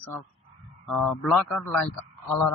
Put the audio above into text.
Of blocker like.